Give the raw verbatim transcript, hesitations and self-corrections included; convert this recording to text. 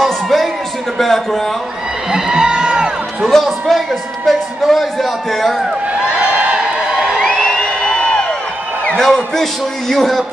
Las Vegas in the background. So Las Vegas, let's make some noise out there. Now officially you have